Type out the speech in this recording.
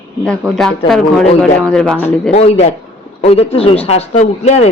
দেখো ডাক্তার ঘরে ঘরে আমাদের বাঙালিদের। ওই দেখ, ওই দেখ তো, শ্বাসটা উঠলে আর।